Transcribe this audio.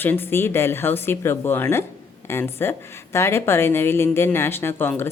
Option C Dalhousie പ്രഭു ആണ് answer. താഴെ പറയുന്നവയിൽ ഇന്ത്യൻ നാഷണൽ കോൺഗ്രസ്.